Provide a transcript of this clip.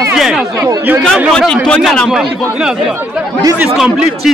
Here. You can't vote in total and bring the votes. This is complete cheating.